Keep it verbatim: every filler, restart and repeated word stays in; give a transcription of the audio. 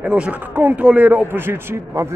En onze gecontroleerde oppositie, want